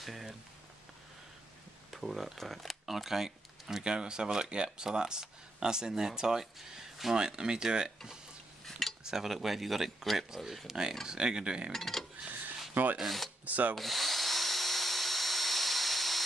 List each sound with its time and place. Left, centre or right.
0.0 s speech: centre
1.9 s speech: centre
3.8 s speech: right
9.0 s speech: centre
11.7 s speech: centre
13.5 s drill: right
13.7 s drill: centre